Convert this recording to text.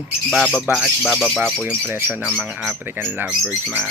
Bababa at bababa po yung presyo ng mga African lovebirds, mga